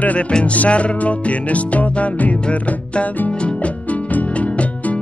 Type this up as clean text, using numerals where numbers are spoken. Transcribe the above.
De pensarlo, tienes toda libertad.